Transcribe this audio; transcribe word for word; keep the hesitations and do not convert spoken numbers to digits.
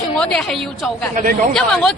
我哋係要做嘅，因為我。